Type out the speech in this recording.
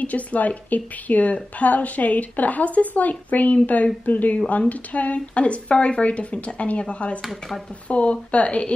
Just like a pure pearl shade, but it has this like rainbow blue undertone, and it's very, very different to any other highlights I've tried before, but it